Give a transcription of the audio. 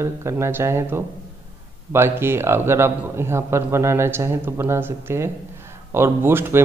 करना चाहें तो। बाकी अगर आप यहाँ पर बनाना चाहें तो बना सकते हैं। और बूस्ट पे।